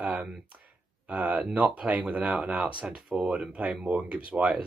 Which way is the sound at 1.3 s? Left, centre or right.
Right.